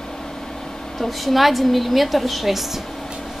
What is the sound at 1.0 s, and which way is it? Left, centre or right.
A woman's voice, centre.